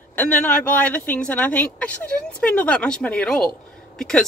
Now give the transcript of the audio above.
And then I buy the things and I think, actually I didn't spend all that much money at all, because